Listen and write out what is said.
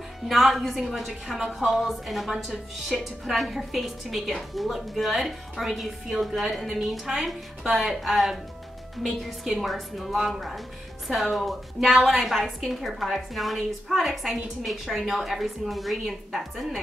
Not using a bunch of chemicals and a bunch of shit to put on your face to make it look good or make you feel good in the meantime, but make your skin worse in the long run. So now when I buy skincare products, now when I use products, I need to make sure I know every single ingredient that's in there.